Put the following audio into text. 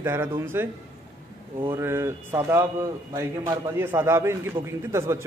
देहरादून से। और सादाब भाई के हमारे पास, ये सादाब है, इनकी बुकिंग थी 10 बच्चों।